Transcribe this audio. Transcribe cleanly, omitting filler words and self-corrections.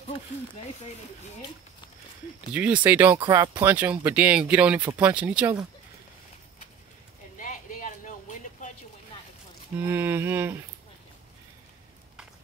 They say it again. Did you just say don't cry, punch them, but then get on them for punching each other? And that they gotta know when to punch and when not to punch. Mm-hmm.